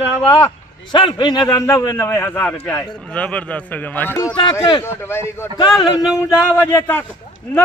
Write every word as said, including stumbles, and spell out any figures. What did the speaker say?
वाह, सिर्फ इन दा नब्बे नब्बे हजार रुपया है। जबरदस्त हो गया माशाअल्लाह। तक कल नौ दस बजे तक।